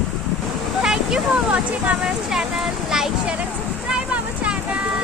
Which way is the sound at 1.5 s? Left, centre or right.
Right.